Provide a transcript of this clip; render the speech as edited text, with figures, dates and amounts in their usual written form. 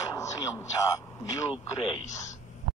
승용차 뉴 그레이스.